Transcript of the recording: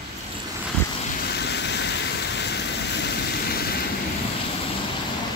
(no speech)